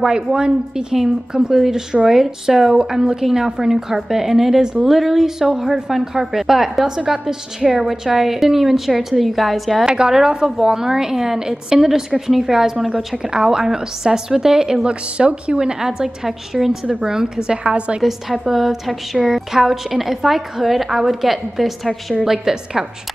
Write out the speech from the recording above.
White one became completely destroyed, so I'm looking now for a new carpet, and it is literally so hard to find carpet. But I also got this chair, which I didn't even share to you guys yet. I got it off of Walmart, and it's in the description if you guys want to go check it out. I'm obsessed with it. It looks so cute and it adds like texture into the room because it has like this type of texture couch, and if I could, I would get this texture, like this couch.